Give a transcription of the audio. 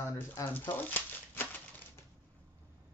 Islanders, Adam Pelech.